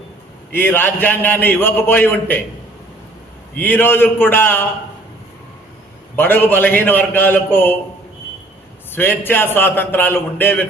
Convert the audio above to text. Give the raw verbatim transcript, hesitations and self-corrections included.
ఈ రాజ్యాంగాన్ని ఇవ్వకపోయి ఉంటే ఈరోజు కూడా బడుగు బలహీన వర్గాలకు స్వేచ్ఛా స్వాతంత్రాలు ఉండేవి.